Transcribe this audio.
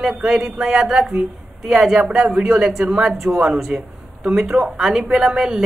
કઈ રીતના યાદ રાખવી તે આજે આપણે આ વિડીયો લેક્ચરમાં જોવાનું છે. તો મિત્રો, આની પહેલાં મેં